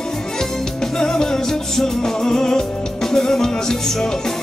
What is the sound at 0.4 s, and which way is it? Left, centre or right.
Music, centre.